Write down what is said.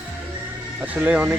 আসলে অনেক।